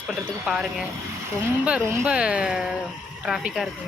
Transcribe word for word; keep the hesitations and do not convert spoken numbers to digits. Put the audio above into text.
பண்ணுறதுக்கு பாருங்கள். ரொம்ப ரொம்ப டிராஃபிக்காக இருக்குங்க.